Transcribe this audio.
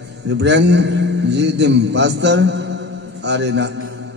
Reverend G. Dim, Pastor, arina.